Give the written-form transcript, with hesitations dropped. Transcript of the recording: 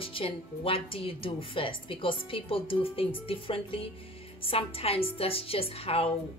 What do you do first? Because people do things differently. Sometimes that's just how